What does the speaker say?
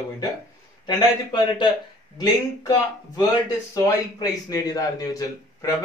Point. 2018 ഗ്ലിങ്ക world soil price നേടിയതാരെന്ന് ചോദിച്ചാൽ